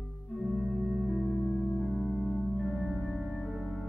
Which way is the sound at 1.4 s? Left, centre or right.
Centre.